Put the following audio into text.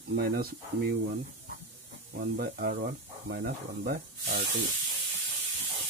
Minus mu 1 1 by R1 minus 1 by R2.